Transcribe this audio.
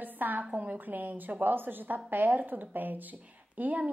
Conversar com o meu cliente, eu gosto de estar perto do pet. E a minha